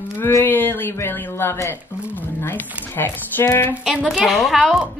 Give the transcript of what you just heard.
Really, really love it. Ooh, nice texture. And look at how